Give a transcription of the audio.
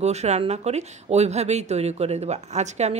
গোশ রান্না করি ওইভাবেই তৈরি করে দেবো। আজকে আমি।